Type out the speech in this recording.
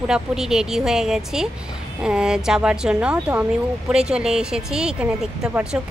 পুরোপুরি রেডি হয়ে গেছি যাবার জন্য। তো আমি উপরে চলে এসেছি, এখানে দেখতে পাচ্ছ।